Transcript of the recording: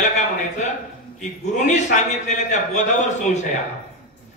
काय म्हणायचं की गुरुनी सांगितलेल्या त्या बोधावर संशय आला.